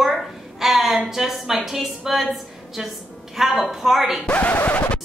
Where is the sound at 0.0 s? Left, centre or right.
Centre.